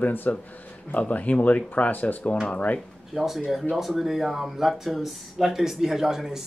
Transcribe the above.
Evidence of a hemolytic process going on, right? We also did a lactase dehydrogenase.